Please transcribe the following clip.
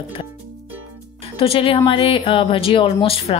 लगता है। तो चलिए हमारे भजिए ऑलमोस्ट फ्राई।